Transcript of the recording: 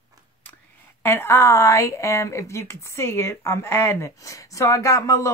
And I am, if you could see it, I'm adding it. So I got my little